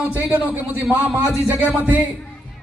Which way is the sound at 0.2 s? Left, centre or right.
Right.